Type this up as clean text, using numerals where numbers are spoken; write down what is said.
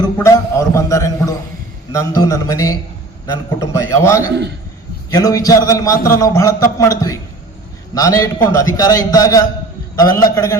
ಕೂಡ ಅವ್ರು ಬಂದಾರೇನ್ ಬಿಡು, ನಂದು ನನ್ನ ಮನೆ ನನ್ನ ಕುಟುಂಬ. ಯಾವಾಗ ಕೆಲವು ವಿಚಾರದಲ್ಲಿ ಮಾತ್ರ ನಾವು ಬಹಳ ತಪ್ಪು ಮಾಡ್ತೀವಿ. ನಾನೇ ಇಟ್ಕೊಂಡು ಅಧಿಕಾರ ಇದ್ದಾಗ ನಾವೆಲ್ಲ ಕಡೆಗಣನೆ.